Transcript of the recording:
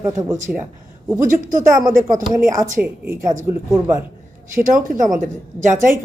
কথা বলছি না, উপযুক্ততা আমাদের কতখানি আছে এই কাজগুলো করবার, সেটাও কিন্তু আমাদের যাচাই।